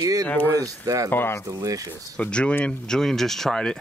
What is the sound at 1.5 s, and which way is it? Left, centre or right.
Speech, right.